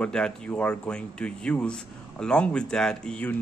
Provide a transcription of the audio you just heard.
That you are going to use. Along with that, you